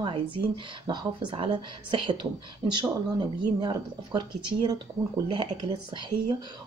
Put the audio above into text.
وعايزين نحافظ على صحتهم. ان شاء الله ناويين نعرض أفكار كتيرة تكون كلها أكلات صحية.